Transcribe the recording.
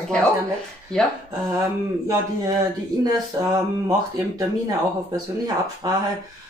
Danke auch. Sehr nett. Ja. Ja, die Ines macht eben Termine auch auf persönliche Absprache.